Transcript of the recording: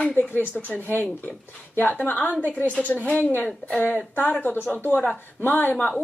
Antikristuksen henki. Ja tämä antikristuksen hengen tarkoitus on tuoda maailma.